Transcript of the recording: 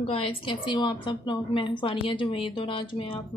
Guys, कैसे हो आप सब लोग? मैं हूं फारिया जावेद और आज मैं आप।